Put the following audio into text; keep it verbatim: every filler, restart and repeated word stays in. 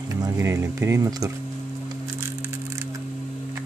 Нагрели периметр.